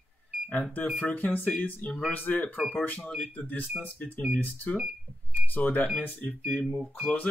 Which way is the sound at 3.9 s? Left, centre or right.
Left.